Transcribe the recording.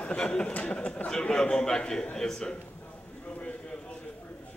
Gentleman, I'm going back in. Yes, sir.